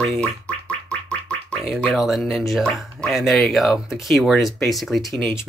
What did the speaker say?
You'll get all the ninja. And there you go. The keyword is basically Teenage